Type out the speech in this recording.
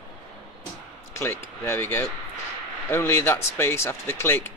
Click, there we go. Only that space after the click.